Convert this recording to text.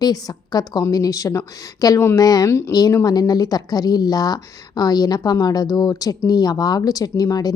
ಸಖತ್ ಕಾಂಬಿನೇಷನು. ಕೆಲವೊಮ್ಮೆ ಏನು ಮನೆಯಲ್ಲಿ ತರಕಾರಿ ಇಲ್ಲ, ಏನಪ್ಪ ಮಾಡೋದು, ಚಟ್ನಿ ಯಾವಾಗಲೂ ಚಟ್ನಿ ಮಾಡಿ.